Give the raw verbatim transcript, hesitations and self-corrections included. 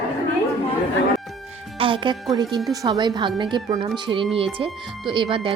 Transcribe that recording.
এক এক করে কিন্তু সবাই ভাগনাকে প্রণাম সেরে নিয়েছে। তো এবার।